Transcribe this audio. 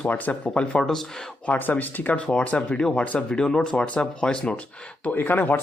WhatsApp profile photos, WhatsApp sticker, WhatsApp video, WhatsApp video notes, WhatsApp voice notes. তো এখানে।